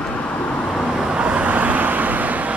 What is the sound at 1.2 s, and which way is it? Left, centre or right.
Vehicle, right.